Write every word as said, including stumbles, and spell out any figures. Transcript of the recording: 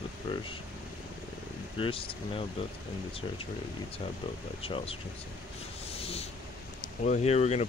The first grist mill built in the territory of Utah, built by Charles Crimson. Well, here we're gonna.